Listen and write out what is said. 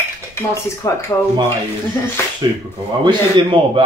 Marty's quite cool. Marty is super cool. I wish he did more, but